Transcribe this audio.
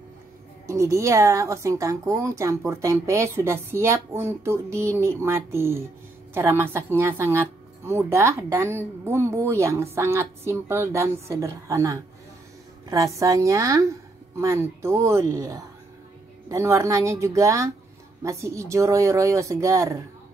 Ini dia oseng kangkung campur tempe sudah siap untuk dinikmati. Cara masaknya sangat mudah dan bumbu yang sangat simpel dan sederhana. Rasanya mantul dan warnanya juga masih hijau royo-royo segar.